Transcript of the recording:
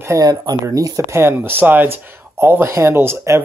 Pan, underneath the pan, on the sides, all the handles,